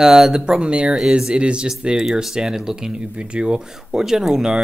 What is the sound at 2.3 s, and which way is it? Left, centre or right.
Speech, centre.